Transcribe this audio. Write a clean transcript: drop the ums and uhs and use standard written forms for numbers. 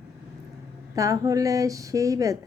তাহলে সেই ব্যথা।